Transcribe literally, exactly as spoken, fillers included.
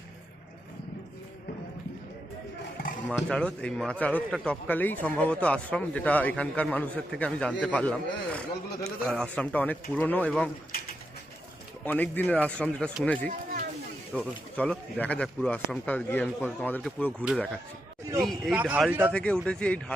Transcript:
মাছ আড়ত, এই মাছ আড়তটা টপকালেই সম্ভবত আশ্রম, যেটা এখানকার মানুষের থেকে আমি জানতে পারলাম। আর আশ্রমটা অনেক পুরনো এবং অনেক দিনের আশ্রম, যেটা শুনেছি। তো চলো দেখা যাক পুরো আশ্রমটা গিয়ে আমি তোমাদেরকে পুরো ঘুরে দেখাচ্ছি। এই এই ঢালটা থেকে উঠেছি, এই ঢাল।